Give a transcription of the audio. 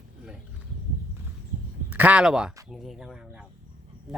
ค่าแล้วบ่ นี่ต้องเอาเรา